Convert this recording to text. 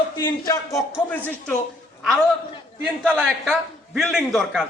তিনটা কক্ষ বিশিষ্ট আরো তিনতলা একটা বিল্ডিং দরকার।